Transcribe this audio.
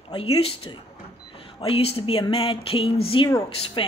I used to. I used to be a mad keen Xerox fan.